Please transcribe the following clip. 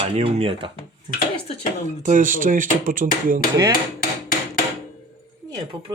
Nie umie ta. Coś to cię nauczy. To jest szczęście początkującego. Nie? Nie, po prostu.